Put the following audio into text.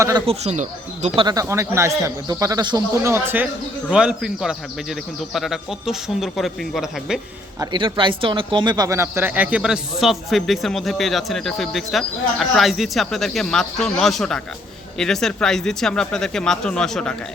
দোপাট্টাটা খুব সুন্দর, দোপাট্টাটা অনেক নাইস থাকবে। দোপাট্টাটা সম্পূর্ণ হচ্ছে রয়্যাল প্রিন্ট করা থাকবে। যে দেখুন দোপাট্টাটা কত সুন্দর করে প্রিন্ট করা থাকবে। আর এটার প্রাইসটা অনেক কমে পাবেন আপনারা, একেবারে সফট ফেব্রিক্সের মধ্যে পেয়ে যাচ্ছেন এটার ফেব্রিক্সটা। আর প্রাইস দিচ্ছি আপনাদেরকে মাত্র 900 টাকা। এই ড্রেসের প্রাইস দিচ্ছি আমরা আপনাদেরকে মাত্র 900 টাকায়।